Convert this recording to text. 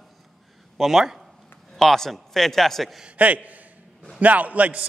One more. Awesome, fantastic. Hey, now, like.